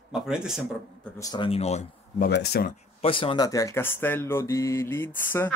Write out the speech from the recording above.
Ma probabilmente siamo proprio strani noi. Vabbè, poi siamo andati al castello di Leeds.